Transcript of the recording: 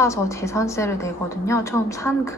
따라서 재산세를 내거든요. 처음 산.